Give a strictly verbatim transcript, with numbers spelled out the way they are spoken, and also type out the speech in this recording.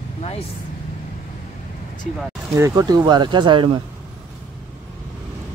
Nice, अच्छी बात। ये देखो ट्यूब आ रखा है साइड में।